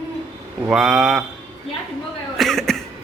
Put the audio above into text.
વાહ. ક્યાંથી મગાવ્યો?